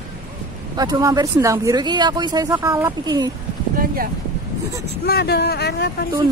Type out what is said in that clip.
Waduh, mampir Sendang Biru iki aku iso-iso kalap iki. Belanja. Emang ada airnya apa di situ?